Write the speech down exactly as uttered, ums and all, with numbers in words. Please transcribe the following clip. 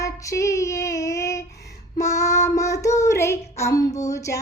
ஆட்சியே மாமதுரை அம்புஜா.